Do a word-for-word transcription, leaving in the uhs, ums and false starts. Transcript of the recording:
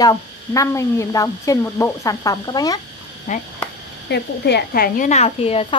Đồng, năm mươi nghìn đồng trên một bộ sản phẩm các bác nhé. Đấy. Thì cụ thể thể như nào thì sau.